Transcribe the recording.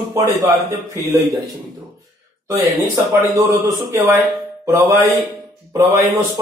પડે તો આ રીતે ફેલાઈ જાય છે મિત્રો. તો એની સપાટી દોરો તો શું કહેવાય? પ્રવાહીનો.